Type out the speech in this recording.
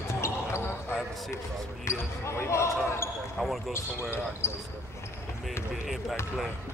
I have to sit for some years and wait my turn. I want to go somewhere I can just be an impact player.